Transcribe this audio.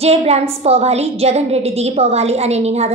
జే brands పోవాలి, జగన్ రెడ్డి దిగిపోవాలి అనే నినాదం.